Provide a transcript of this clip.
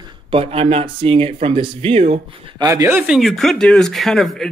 but I'm not seeing it from this view. The other thing you could do is kind of